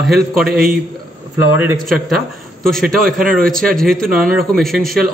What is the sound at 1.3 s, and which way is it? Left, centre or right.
A man's voice, centre.